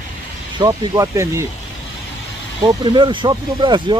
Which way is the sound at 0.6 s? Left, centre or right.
Centre.